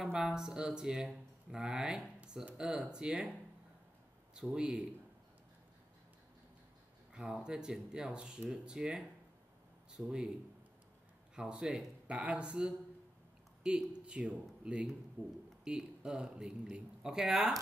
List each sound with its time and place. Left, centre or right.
0.0 s speech: centre
4.5 s speech: centre
7.2 s speech: centre
10.0 s speech: centre
11.3 s speech: centre
15.2 s a man's voice: right
15.6 s speech: centre